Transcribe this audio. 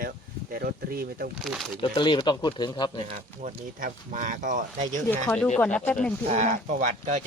แต่ลอตเตอรี่ไม่ต้องพูดถึง ลอตเตอรี่ไม่ต้องพูดถึงครับเนี่ย นะครับงวดนี้ถ้ามาก็ได้เยอะ เดี๋ยวขอดูก่อนนะแป๊บหนึ่งพี่อูนะ ประวัติก็